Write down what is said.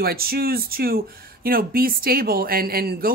I choose to, you know, be stable and go